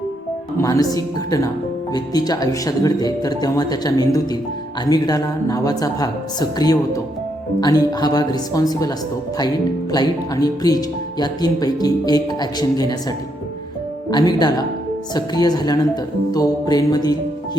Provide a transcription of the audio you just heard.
मानसिक घटना व्यक्तीच्या आयुष्यात घडते, तर तेव्हा त्याच्या मेंदूतील अमिगडाला नावाचा भाग सक्रिय होतो आणि हा भाग रिस्पॉन्सिबल असतो फाईट, फ्लाईट आणि फ्रीज या तीनपैकी एक ॲक्शन घेण्यासाठी. अमिगडाला सक्रिय झाल्यानंतर तो ब्रेनमधील.